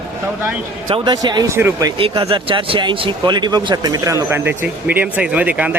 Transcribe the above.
1480. 1480 रुपये, 1480. क्वालिटी बघू शकता मित्रांनो कांद्याची. मीडियम साईजमध्ये कांदा.